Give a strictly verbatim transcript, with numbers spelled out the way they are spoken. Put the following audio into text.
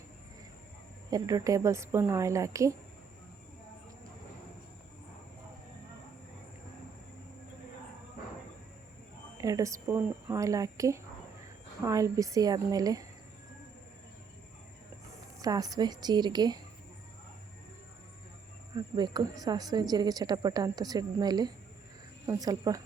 ಎರಡು table spoon oil ಹಾಕಿ ಎರಡು spoon oil ಹಾಕಿ, oil ಬಿಸಿ ಆದಮೇಲೆ ಸಾಸಿವೆ, ಜೀರಿಗೆ ಹಾಕಬೇಕು. ಸಾಸಿವೆ, ಜೀರಿಗೆ ಚಟಪಟ ಅಂತ ಸಿಡಿದ್ಮೇಲೆ ಒಂದು ಸ್ವಲ್ಪ.